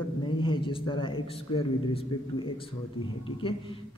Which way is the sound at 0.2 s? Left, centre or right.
Centre.